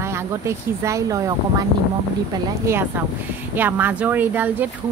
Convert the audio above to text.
আগতে সিজাই লয় অকণমান নিমখ দি পেলাই। এয়া চাওক, এয়া মাজৰ এইডাল যে।